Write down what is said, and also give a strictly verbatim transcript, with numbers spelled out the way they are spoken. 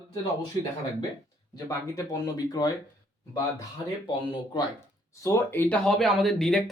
অবশ্যই দেখা থাকবে যে বাকিতে পণ্য বিক্রয় বা ধারে পণ্য ক্রয়। সো এটা হবে আমাদের ডিরেক্ট।